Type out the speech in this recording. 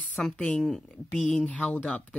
Something being held up.